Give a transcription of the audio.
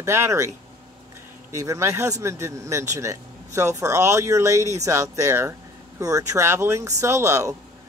Battery. Even my husband didn't mention it. So for all your ladies out there who are traveling solo,